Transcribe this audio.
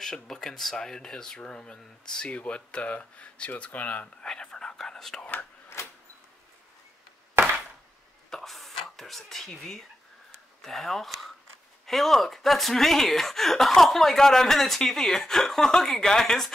I should look inside his room and see what's going on. I never knock on his door. The fuck? There's a TV? The hell? Hey, look, that's me! Oh my god, I'm in the TV! Look, you guys!